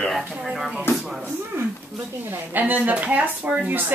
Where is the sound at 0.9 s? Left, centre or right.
Left.